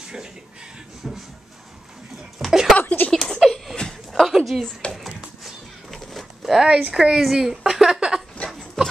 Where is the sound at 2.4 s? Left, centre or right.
Centre.